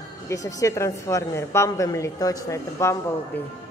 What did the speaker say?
Здесь все трансформеры. Бамблби, точно, это Бамблби.